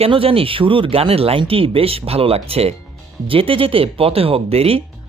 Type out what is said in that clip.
কেন জানি শুরুর গানের লাইনটি বেশ ভালো লাগছে। যেতে যেতে পথে হোক দেরি,